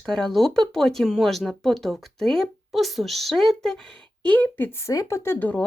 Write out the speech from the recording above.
Шкаралупи потім можна потовкти, посушити і підсипати.